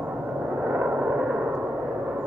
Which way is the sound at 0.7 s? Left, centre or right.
Right.